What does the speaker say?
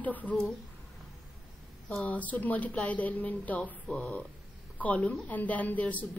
Of row should multiply the element of column, and then there should be